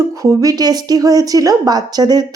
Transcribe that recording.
খুবই টেস্টি হয়েছিল, বাচ্চাদের।